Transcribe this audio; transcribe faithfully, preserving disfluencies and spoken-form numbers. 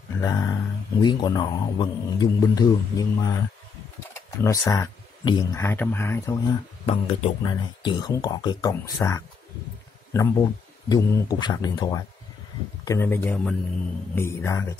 Là nguyên của nó vẫn dùng bình thường, nhưng mà nó sạc điện hai trăm hai mươi thôi ha, bằng cái chốt này này, chứ không có cái cổng sạc năm vôn dùng cục sạc điện thoại. Cho nên bây giờ mình nghĩ ra cái.